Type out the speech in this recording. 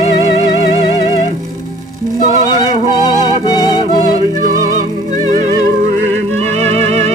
My heart ever young will remain.